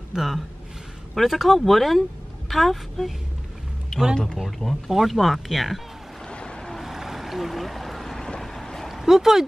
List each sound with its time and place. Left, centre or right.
0.1 s speech: centre
3.9 s a sound: left
4.4 s speech: centre
6.2 s vehicle: left
6.7 s boat: centre
8.2 s boat: centre
8.5 s a sound: centre
9.0 s speech: centre